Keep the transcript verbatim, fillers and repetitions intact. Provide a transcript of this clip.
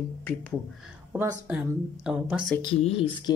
People. Obas, um, Obaseki is.